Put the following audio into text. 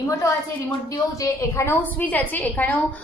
রিমোটও আছে, রিমোট দিয়েও যে এখানেও সুইচ আছে, এখানেও।